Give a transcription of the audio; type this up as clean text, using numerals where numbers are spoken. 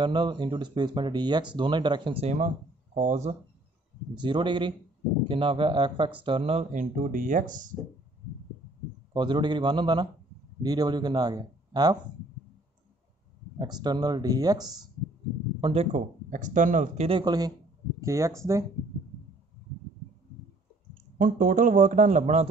Into displacement dx, دونوں ہی ڈائریکشن same آ، cos 0 degree کنا آ گیا؟ F external into dx, cos 0 degree 1 ہوندا نا۔ Dw کنا آ گیا؟ F external dx۔ ہن دیکھو، ایکسٹرنل کیہدے ایکوئل سی؟ Kx دے۔ ہن total work done لبھنا۔